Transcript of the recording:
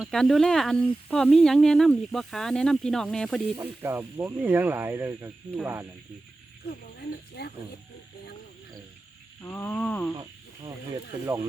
การดูแลอันพ่อมีหยังแนะนำอีกบ่คะแนะนำพี่น้องแหน่พอดี มันก็บ่มีหยังหลายเลยก็คือว่านั่นที่ คือบ่งั้นมันเสียก็เฮ็ดเป็นแปลงลง เออ อ๋อ เฮาเฮ็ดเป็นร่อง